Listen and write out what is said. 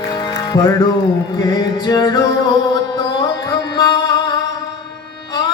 પડું કે ચડો તો ખમા.